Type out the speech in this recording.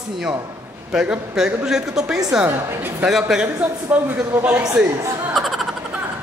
Assim, ó. Pega do jeito que eu tô pensando. Pega a visão desse bagulho que eu vou falar pra vocês.